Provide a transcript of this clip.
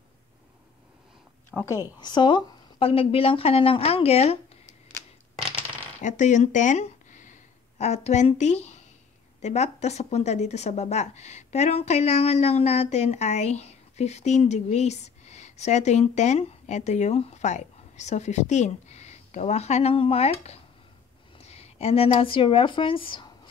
Okay, so, pag nagbilang ka na ng angle, ito yung 10, 20, diba? Tapos papunta dito sa baba. Pero ang kailangan lang natin ay 15 degrees. So, ito yung 10, ito yung 5. So, 15. Gawa ka ng mark. And then that's your reference.